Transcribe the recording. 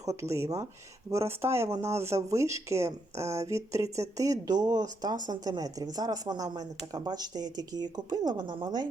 Примхотлива. Виростає вона заввишки від 30 до 100 см. Зараз вона в мене така, бачите, я тільки її купила, вона маленька.